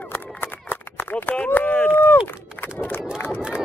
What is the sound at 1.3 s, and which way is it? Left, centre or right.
Run, left.